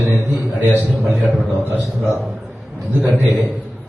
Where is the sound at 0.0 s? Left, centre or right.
Right.